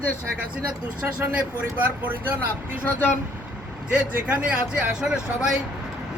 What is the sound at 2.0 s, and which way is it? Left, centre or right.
Speech, right.